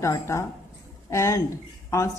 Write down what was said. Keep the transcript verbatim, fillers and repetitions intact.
Data and answer.